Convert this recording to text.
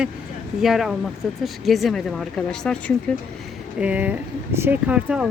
Yer almaktadır. Gezemedim arkadaşlar. Çünkü şey kartı.